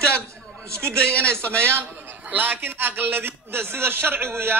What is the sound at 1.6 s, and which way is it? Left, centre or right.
Speech, right.